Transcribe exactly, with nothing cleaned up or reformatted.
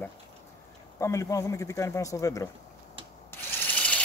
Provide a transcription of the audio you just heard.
Πάμε λοιπόν να δούμε και τι κάνει πάνω στο δέντρο.